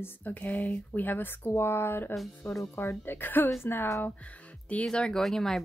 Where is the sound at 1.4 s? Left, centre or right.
Left.